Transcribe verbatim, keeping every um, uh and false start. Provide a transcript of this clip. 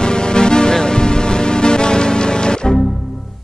Really.